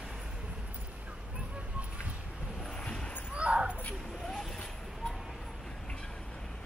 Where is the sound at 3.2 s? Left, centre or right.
Right.